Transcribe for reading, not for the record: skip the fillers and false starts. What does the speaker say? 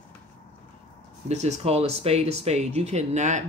Let's just call a spade a spade. You cannot